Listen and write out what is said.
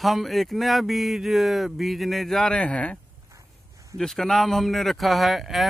हम एक नया बीज बीजने जा रहे हैं जिसका नाम हमने रखा है।